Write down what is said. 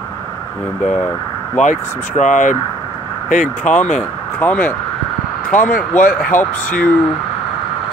And like, subscribe. Hey, and comment what helps you.